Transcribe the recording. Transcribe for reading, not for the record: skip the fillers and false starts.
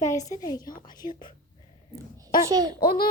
Versene ya, ayıp. Şey. Onu.